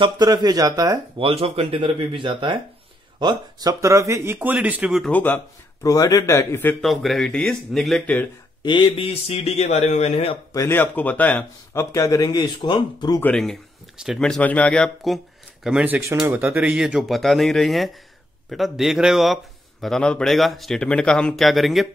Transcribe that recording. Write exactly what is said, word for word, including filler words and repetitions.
सब तरफ ये जाता है, walls of container पे भी जाता है और सब तरफ ये इक्वली डिस्ट्रीब्यूट होगा, provided that effect of gravity is neglected. A B C D के बारे में मैंने पहले आपको बताया। अब क्या करेंगे, इसको हम प्रूव करेंगे। स्टेटमेंट समझ में आ गया आपको? कमेंट सेक्शन में बताते रहिए जो बता नहीं रही हैं। बेटा देख रहे हो आप, बताना तो पड़ेगा। स्टेटमेंट का हम क्या करेंगे?